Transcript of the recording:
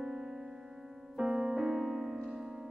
(no speech)